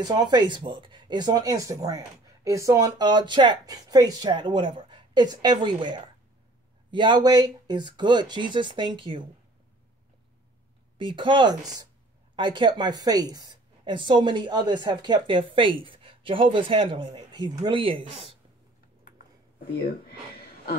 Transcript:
It's on Facebook. It's on Instagram. It's on chat, face chat or whatever. It's everywhere. Yahweh is good. Jesus, thank you. Because I kept my faith, and so many others have kept their faith, Jehovah's handling it. He really is. You.